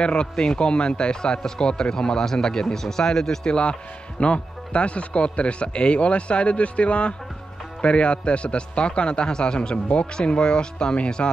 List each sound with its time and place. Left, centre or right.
0.0 s a man's voice: centre
4.2 s a man's voice: left